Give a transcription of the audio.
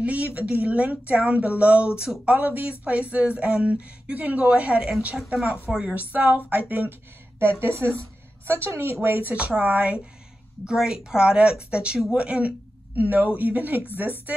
Leave the link down below to all of these places and you can go ahead and check them out for yourself. I think that this is such a neat way to try great products that you wouldn't know even existed.